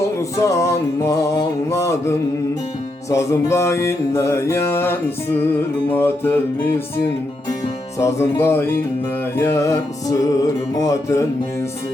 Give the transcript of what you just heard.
Sanma anladım. Sazımda inleyen sırma tel misin? Sazımda inleyen sırma tel misin?